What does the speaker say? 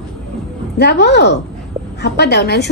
যাবো? হাপ্পা দাও না।